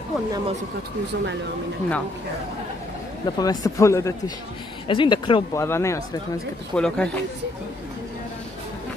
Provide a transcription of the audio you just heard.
Pont nem azokat húzom elő, aminek Na. Lopom ezt a pólódat is. Ez mind a cropból van, nagyon szeretem ezeket a pólókat.